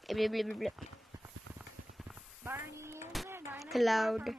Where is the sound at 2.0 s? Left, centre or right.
Centre.